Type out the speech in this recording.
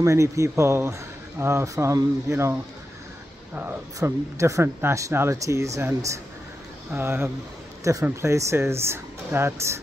Many people from, you know, from different nationalities and different places that.